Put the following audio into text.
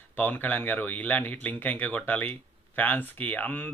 పవన్ కళ్యాణ్ గారు ఇలాంటి హిట్లు ఇంకా ఇంకా కొట్టాలి. ఫ్యాన్స్కి.